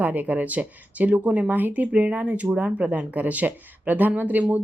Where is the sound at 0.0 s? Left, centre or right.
Right.